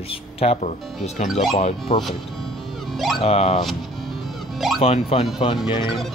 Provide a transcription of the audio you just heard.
Tapper just comes up on it perfect. Fun, fun, fun game.